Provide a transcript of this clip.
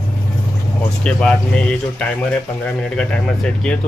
और उसके बाद में ये जो टाइमर है 15 मिनट का टाइमर सेट किया। तो।